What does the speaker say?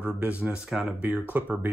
Business kind of beer, Clipper beer.